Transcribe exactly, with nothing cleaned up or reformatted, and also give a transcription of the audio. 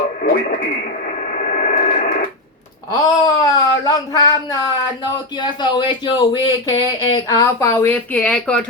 Whiskey. Oh, long time uh, no Q S O H U V K X Alpha Whiskey Echo.